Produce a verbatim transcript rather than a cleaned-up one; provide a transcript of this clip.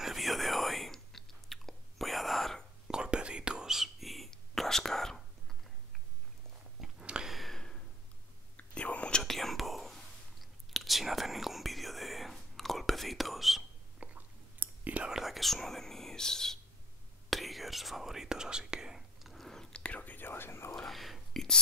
En el vídeo de hoy voy a dar golpecitos y rascar. Llevo mucho tiempo sin hacer ningún vídeo de golpecitos y la verdad que es uno de mis triggers favoritos, así que creo que ya va siendo hora. It's